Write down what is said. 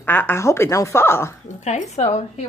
I hope it don't fall. Okay, so here.